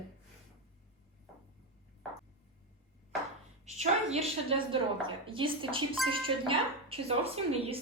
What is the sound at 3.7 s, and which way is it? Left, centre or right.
Speech, right.